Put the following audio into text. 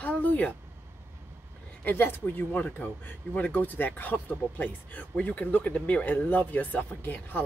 Hallelujah. And that's where you want to go. You want to go to that comfortable place where you can look in the mirror and love yourself again.